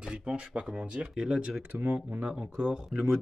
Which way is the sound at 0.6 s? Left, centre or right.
Right.